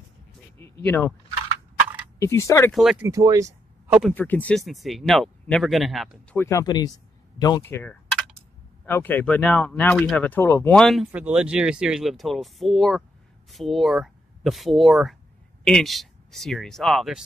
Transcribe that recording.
You know, if you started collecting toys hoping for consistency, no, never going to happen. Toy companies don't care. Okay, but now we have a total of 1 for the Legendary series. We have a total of 4 for the 4-inch series. Oh, they're